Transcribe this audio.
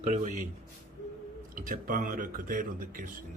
그리고 이 제빵을 그대로 느낄 수 있는.